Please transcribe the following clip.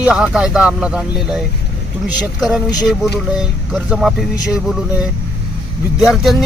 हा कायदा अंमलात आणलेला आहे. तुम्ही शेतकऱ्यांविषयी बोलू नये, कर्जमाफीविषयी बोलू नये, विद्यार्थ्यांनी.